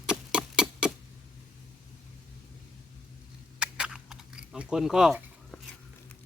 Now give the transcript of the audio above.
บางคนก็